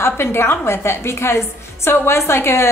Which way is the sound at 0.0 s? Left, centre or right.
Left.